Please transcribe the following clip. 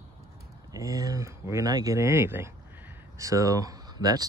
And we're not getting anything. So that's